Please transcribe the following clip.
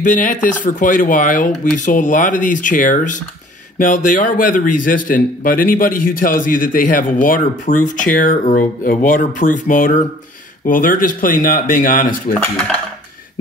Been at this for quite a while. We've sold a lot of these chairs. Now, they are weather resistant, but anybody who tells you that they have a waterproof chair or a waterproof motor, well, they're just plain not being honest with you.